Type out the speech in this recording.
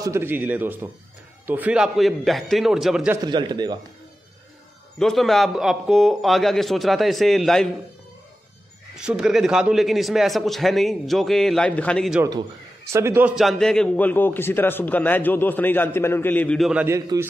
सुथरी चीज़ ले दोस्तों, तो फिर आपको ये बेहतरीन और ज़बरदस्त रिजल्ट देगा। दोस्तों मैं आपको आगे आगे सोच रहा था इसे लाइव शुद्ध करके दिखा दूं, लेकिन इसमें ऐसा कुछ है नहीं जो कि लाइव दिखाने की ज़रूरत हो। सभी दोस्त जानते हैं कि गूगल को किसी तरह शुद्ध करना है। जो दोस्त नहीं जानते मैंने उनके लिए वीडियो बना दिया कि।